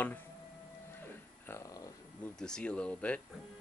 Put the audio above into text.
Move the Z a little bit.